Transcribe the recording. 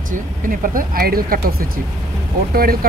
പിന്നെ ഇപ്പുറത്ത് idle cut off switch, auto idle.